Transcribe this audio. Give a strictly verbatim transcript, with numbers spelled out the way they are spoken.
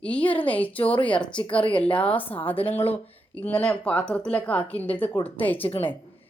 ഈ ഒരു നെയ്ച്ചോറ്, ഇറച്ചിക്കറി, എല്ലാ സാധനങ്ങളും ഇങ്ങനെ പാത്രത്തിലൊക്കെ ആക്കി എന്റെ അടുത്ത് കൊടുത്തയച്ചിക്കണേ.